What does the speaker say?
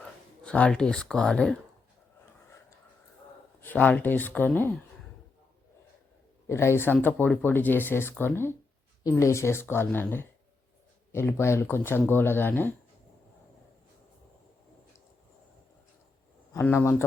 Salt వేసుకోవాలి. Salt వేసుకొని rice అంతా పొడి పొడి చేసేసుకొని ఇందులో వేసేసుకోవాలండి. ఎల్లిపాయలు కొంచెం గోలగానే అన్నం అంతా.